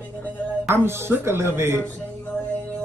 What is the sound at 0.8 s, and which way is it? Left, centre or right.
Speech, right.